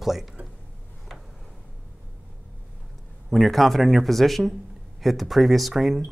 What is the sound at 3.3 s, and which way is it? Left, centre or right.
Speech, centre.